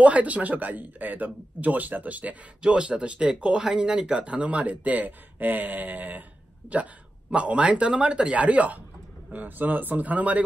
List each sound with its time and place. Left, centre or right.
0.0 s speech: right
2.6 s speech: right
6.7 s speech: right
9.3 s speech: right